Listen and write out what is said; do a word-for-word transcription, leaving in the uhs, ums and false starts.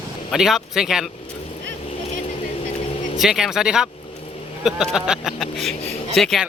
สวัสดีครับเสียงแคน เสียงแคนสวัสดีครับ เสียงแคน